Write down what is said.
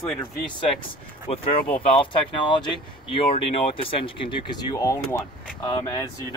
Liter V6 with variable valve technology. You already know what this engine can do because you own one. As you